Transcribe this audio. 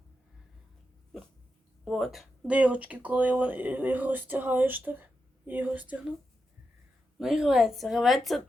От. Дирочки, коли його розтягаєш так. Я його розтягну. Ну і рветься. Рветься.